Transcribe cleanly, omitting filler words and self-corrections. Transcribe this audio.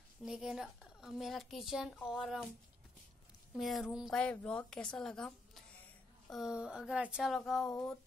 लेकिन मेरा किचन और मेरे रूम का ये ब्लॉग कैसा लगा, अगर अच्छा लगा हो।